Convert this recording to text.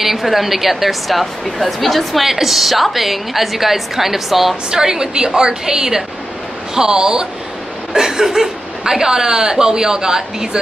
Waiting for them to get their stuff because we just went shopping, as you guys kind of saw, starting with the arcade haul. I got a, well, we all got these.